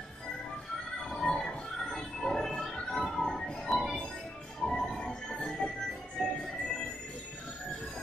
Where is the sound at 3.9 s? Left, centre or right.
Centre.